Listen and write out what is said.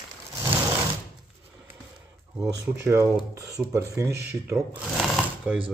В случая от Super Finish Sheetrock, така.